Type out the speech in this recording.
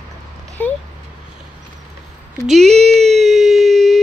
Okay.